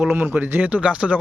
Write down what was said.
অবলম্বন করি। যেহেতু গাছটা যখন